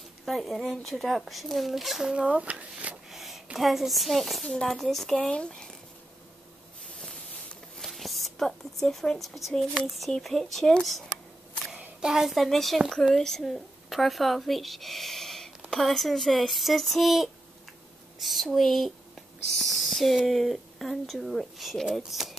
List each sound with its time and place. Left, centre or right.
0.2 s speech: centre
2.0 s speech: centre
3.1 s a sound: centre
3.5 s speech: centre
5.1 s speech: centre
7.0 s a sound: centre
7.8 s a sound: centre
8.8 s speech: centre
12.0 s speech: centre